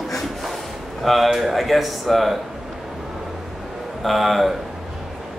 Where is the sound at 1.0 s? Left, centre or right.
Centre.